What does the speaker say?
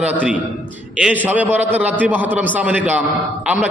রাত্রি। এই শবে বরাতের রাত্রি মহতরম সামিন ইকরাম আমরা।